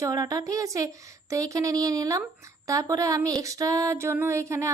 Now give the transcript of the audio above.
চওড়াটা, ঠিক আছে। তো এইখানে নিয়ে নিলাম। তারপরে আমি এক্সট্রা জন্য এখানে।